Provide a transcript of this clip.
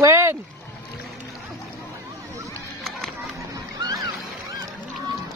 Wen!